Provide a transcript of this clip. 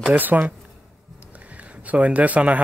This one. So in this one I